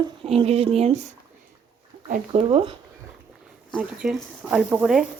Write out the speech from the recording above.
Ingredients add করব। আর কিছু অল্প করে।